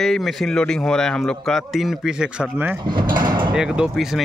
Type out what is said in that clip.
Machine loading हो रहा है हम लोग का, 3 पीस एक साथ में, 1-2 पीस नहीं।